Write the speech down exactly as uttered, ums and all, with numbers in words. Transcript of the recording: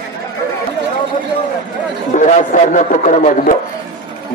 बिराज सरनं पकड मजबूत.